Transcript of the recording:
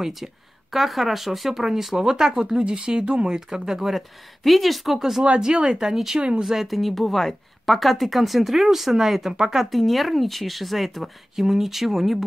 Как хорошо, все пронесло. Вот так вот люди все и думают, когда говорят, видишь, сколько зла делает, а ничего ему за это не бывает. Пока ты концентрируешься на этом, пока ты нервничаешь из-за этого, ему ничего не будет.